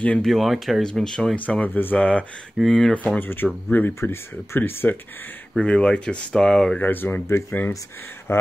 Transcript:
VNB Lawn Care, he's been showing some of his new uniforms, which are really pretty sick. Really like his style. The guy's doing big things.